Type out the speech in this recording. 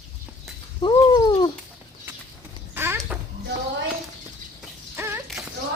อู้